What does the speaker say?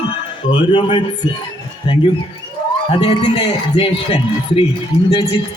ഒരുമിച്ച്. Thank you. അദ്ദേഹത്തിന്റെ ജ്യേഷ്ഠൻ ശ്രീ ഇന്ദ്രജിത്ത്.